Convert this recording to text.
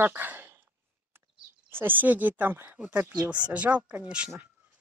Как соседей там утопился. Жалко, конечно.